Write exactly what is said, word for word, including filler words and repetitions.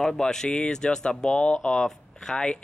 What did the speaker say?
But she is just a ball of high.